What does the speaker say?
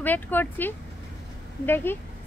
Wait করছি, দেখি।